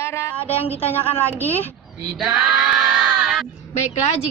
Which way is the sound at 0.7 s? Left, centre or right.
Left.